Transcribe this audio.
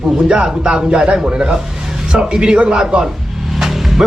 ปู่คุณย่าคุณตาคุณยายได้หมดเลยนะครับสำหรับ EP นี้ก็ต้องลาไปก่อน